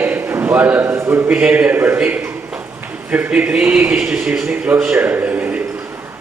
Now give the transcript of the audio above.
వాళ్ళ good behaviour బట్టి 53 history షీట్స్ని close చేయడం జరిగింది.